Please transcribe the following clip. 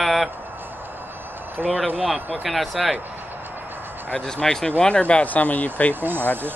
Florida won. What can I say? That just makes me wonder about some of you people. I just